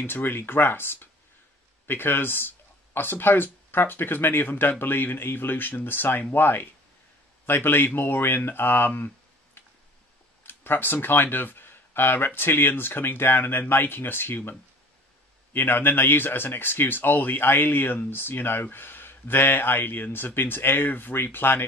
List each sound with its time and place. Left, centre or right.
0.0 s speech: left
15.5 s speech: left